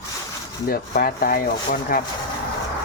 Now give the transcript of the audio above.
เลือกปลาตายออกก่อนครับ